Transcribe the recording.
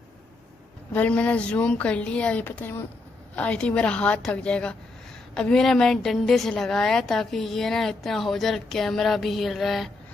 Well, मैंने zoom कर लिया, अभी पता नहीं, I think मेरा हाथ थक जाएगा। अभी मैंने डंडे से लगाया ताकि ये ना इतना हो जाए, कैमरा भी हिल रहा है।